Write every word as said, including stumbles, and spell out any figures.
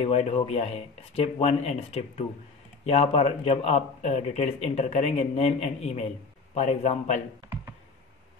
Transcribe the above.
Divide हो गया है step one and step two। यहाँ पर जब आप डिटेल्स इंटर करेंगे, name and email, for example।